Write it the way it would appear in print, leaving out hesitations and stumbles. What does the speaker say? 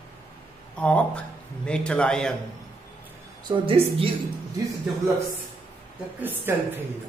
of metal ion. So this develops the crystal field.